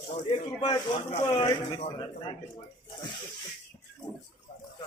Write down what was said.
1 रुपये, 2 रुपये.